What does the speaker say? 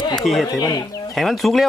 วิธีเฮ็ดให้มันสุกเร็ว